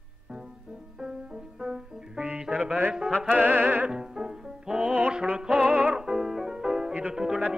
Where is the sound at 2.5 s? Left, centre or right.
Right.